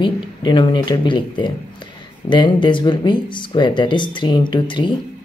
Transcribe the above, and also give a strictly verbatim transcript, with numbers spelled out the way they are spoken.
Denominator भी लिखते हैं। Then this will be square, that is three into three.